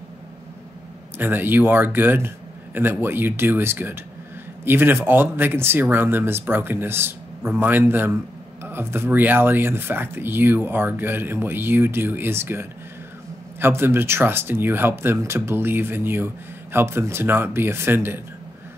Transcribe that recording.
and that you are good and that what you do is good. Even if all that they can see around them is brokenness, remind them of the reality and the fact that you are good and what you do is good. Help them to trust in you. Help them to believe in you. Help them to not be offended.